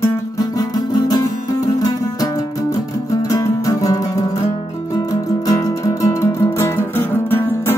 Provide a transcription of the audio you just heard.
(no speech)